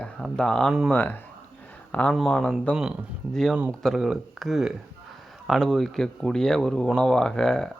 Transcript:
அந்த ஆன்மானந்தம் ஜீவன் முக்தர்களுக்கு அனுபவிக்கக்கூடிய ஒரு உணவாக.